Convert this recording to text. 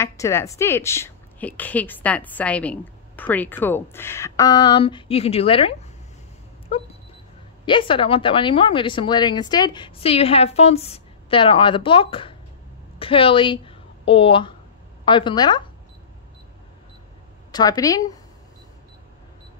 To that stitch, it keeps that saving. Pretty cool. You can do lettering. Oop. Yes, I don't want that one anymore. I'm going to do some lettering instead. So you have fonts that are either block, curly, or open letter. Type it in.